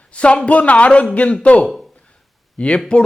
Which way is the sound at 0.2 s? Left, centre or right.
Left.